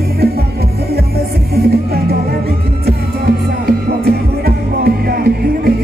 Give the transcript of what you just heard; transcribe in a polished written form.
ไม่มาบอกถ้ายังไม่สิ้นกูจะไปก่อนและนี่คือท่าทางสาบอกเธอกูนั่งมองดาวคือไม่